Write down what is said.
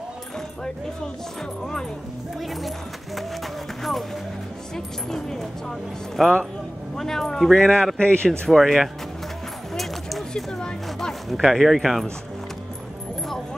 But if I'm still on it, wait a minute. No, 60 minutes on the seat. 1 hour. He ran out of patience for you. Wait, let's go see the ride on the bike. Okay, here he comes.